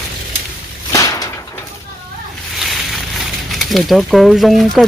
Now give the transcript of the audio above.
Rồi cho cô rong có.